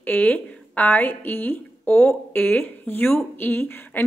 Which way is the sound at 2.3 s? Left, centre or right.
Left.